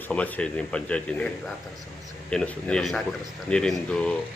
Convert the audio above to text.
ಸಮಸ್ಯೆ ಇದೆ ನಿಮ್ಮ ಪಂಚಾಯತಿನಲ್ಲಿ? ಇಲ್ಲ, ಆ ಥರ ಸಮಸ್ಯೆ ಇಲ್ಲ. ಏನು ನೀರಿಂದು?